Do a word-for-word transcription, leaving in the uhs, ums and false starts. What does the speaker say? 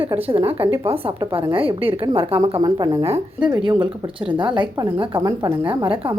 கிடச்சதுன்னா கண்டிப்பாக சாப்பிட்டு பாருங்கள். எப்படி இருக்குன்னு மறக்காமல் கமெண்ட் பண்ணுங்கள். இந்த வீடியோ உங்களுக்கு பிடிச்சிருந்தா லைக் பண்ணுங்கள், கமெண்ட் பண்ணுங்கள், மறக்காமல்.